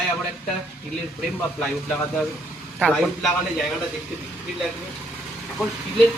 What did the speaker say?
আবার একটা স্টিলের ফ্রেম বা প্লাইউড লাগাতে হবে। প্লাইউড লাগালে জায়গাটা দেখতে বিশ্রী লাগবে। এখন স্টিলের।